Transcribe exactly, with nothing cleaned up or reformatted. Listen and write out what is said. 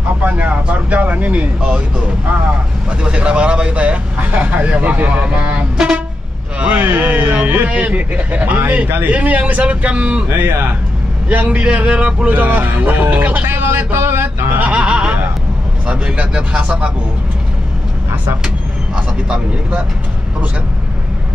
Apanya? Baru jalan ini. Oh gitu. Ah. Berarti masih keraba-keraba kita ya? Iya Bang, aman. Wih. Main kali. Ini, ini yang disalutkan. Iya. Yang di daerah-daerah Pulau Jawa. Oh, telolet telolet. Nah, iya. Sambil lihat-lihat asap aku. Asap. Asap hitam ini kita terus kan?